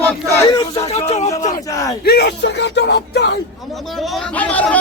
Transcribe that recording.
ইউনূস সরকার জবাব চাই, ইউনূস সরকার জবাব চাই।